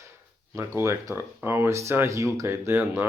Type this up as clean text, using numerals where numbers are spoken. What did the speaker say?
На колектор. А ось ця гілка йде на